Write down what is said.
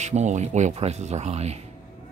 Schmoly, oil prices are high.